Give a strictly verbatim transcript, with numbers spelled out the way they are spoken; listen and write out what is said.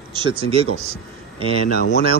Shits and giggles. And uh, one ounce.